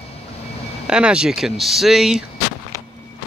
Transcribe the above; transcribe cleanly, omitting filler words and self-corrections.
And as you can see,